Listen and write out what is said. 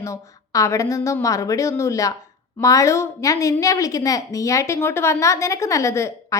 അവിടെ നിന്നും മറുപടി ഒന്നുമില്ല. മാളു, ഞാൻ നിന്നെ വിളിക്കുന്നത്, നീയായിട്ട് ഇങ്ങോട്ട് വന്നാ നിനക്ക് നല്ലത്.